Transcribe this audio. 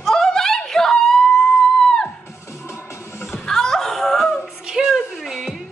Oh my god! Oh, excuse me.